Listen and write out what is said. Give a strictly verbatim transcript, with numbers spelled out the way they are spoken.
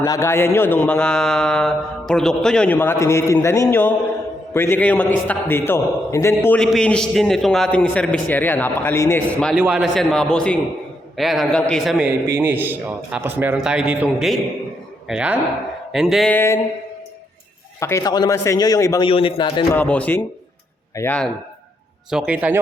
Lagayan nyo ng mga produkto nyo, yung mga tinitinda ninyo, pwede kayong mag-stock dito. And then fully finished din itong ating service area. Napakalinis. Maliwalas yan, mga bossing. Ayan, hanggang kisame, finish. O, tapos meron tayo ditong gate. Ayan. And then, pakita ko naman sa inyo yung ibang unit natin, mga bossing. Ayan. So, kita nyo,